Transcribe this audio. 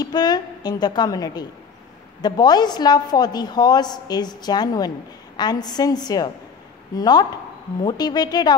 People in the community. The boy's love for the horse is genuine and sincere, not motivated.